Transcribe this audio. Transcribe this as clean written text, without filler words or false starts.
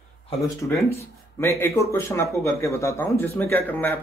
Hello students, मैं एक और क्वेश्चन आपको करके बताता हूं जिसमें क्या करना है।